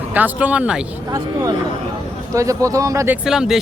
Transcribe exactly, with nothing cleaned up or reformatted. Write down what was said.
Customer নাই। Customer. তো এই যে প্রথম আমরা দেখছিলাম।